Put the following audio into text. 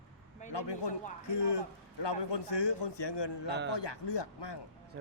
ไม่ได้ เราเป็นคน มีจังหวะให้ คือ แบบ เราเป็นคนซื้อคนเสียเงิน เราก็อยากเลือกมั่ง